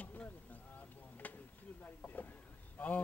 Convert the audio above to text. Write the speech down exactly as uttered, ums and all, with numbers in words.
아.